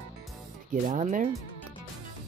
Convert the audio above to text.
to get on there.